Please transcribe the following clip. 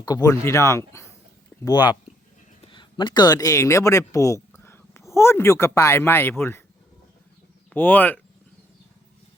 กะพุ้นพี่น้อง บวบ มันเกิดเองเด้ บ่ได้ปลูก พุ้นอยู่กับปลายไม้พุ้น พุ้น